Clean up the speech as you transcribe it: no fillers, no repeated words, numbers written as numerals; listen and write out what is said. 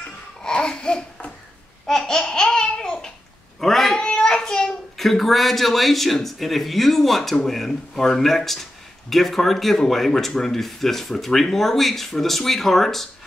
All right. Congratulations. And if you want to win our next gift card giveaway, which we're going to do this for 3 more weeks for the sweethearts,